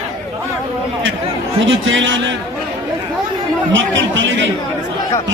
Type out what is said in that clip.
பொதுச் செயலாளர், மக்கள் தலைவி.